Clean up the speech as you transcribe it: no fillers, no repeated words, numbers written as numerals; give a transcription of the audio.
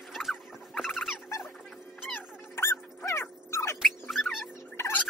(no speech)